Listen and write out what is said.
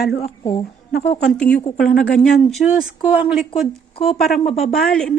Lalo ako, nako, konting yuko ko lang na ganyan. Diyos ko, ang likod ko, parang mababali.